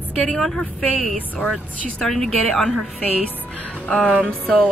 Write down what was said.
It's getting on her face, or she's starting to get it on her face. So